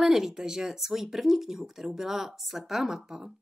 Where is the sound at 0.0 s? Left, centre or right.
Centre.